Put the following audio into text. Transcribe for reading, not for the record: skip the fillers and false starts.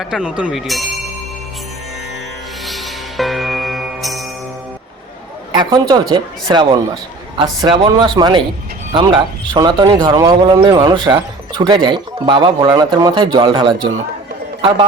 একটা নতুন ভিডিও। এখন চলছে শ্রাবণ মাস, আর শ্রাবণ মাস মানেই আমরা সনাতনী ধর্মাবলম্বী মানুষরা ছুটে যাই বাবা ভোলানাথের মাথায় জল ঢালার জন্য। আর।